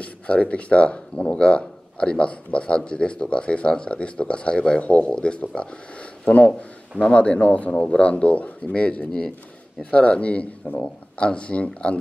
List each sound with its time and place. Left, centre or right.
0.0 s speech: left